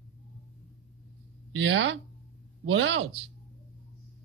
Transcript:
Yeah? What else?